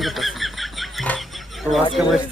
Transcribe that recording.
তো আজকে আমরা।